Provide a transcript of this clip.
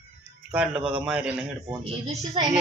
काढलं बघा मायरेनं हेडफोन. ही दुसरीच आहे.